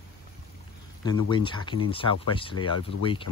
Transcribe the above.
And then the wind's hacking in southwesterly over the weekend.